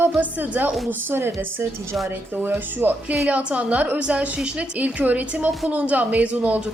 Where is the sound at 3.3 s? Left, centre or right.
Right.